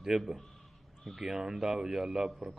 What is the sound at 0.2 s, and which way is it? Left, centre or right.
Speech, centre.